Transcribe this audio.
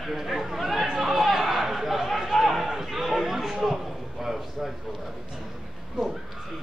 Gol.